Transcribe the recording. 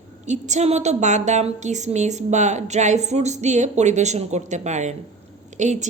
ইচ্ছা মতো বাদাম, কিশমিশ বা ড্রাই ফ্রুটস দিয়ে পরিবেশন করতে পারেন। এই।